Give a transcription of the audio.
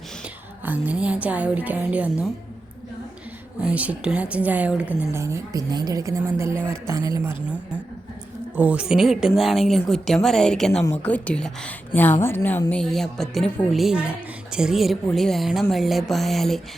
അങ്ങനെ ഞാൻ ചായ കുടിക്കാൻ വേണ്ടി വന്നു. ഷിറ്റുവിന് അച്ഛൻ ചായ കൊടുക്കുന്നുണ്ടായിന്. പിന്നെ അതിന്റെ ഇടയ്ക്ക് നമ്മൾ എന്തെല്ലാം വർത്താനമെല്ലാം പറഞ്ഞു. ഓസിന് കിട്ടുന്നതാണെങ്കിലും കുറ്റം പറയാതിരിക്കാൻ നമുക്ക് പറ്റില്ല. ഞാൻ പറഞ്ഞു, അമ്മ ഈ അപ്പത്തിന് പുളിയില്ല, ചെറിയൊരു പുളി വേണം വെള്ളയപ്പമായാൽ.